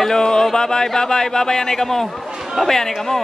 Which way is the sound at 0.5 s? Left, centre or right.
Left.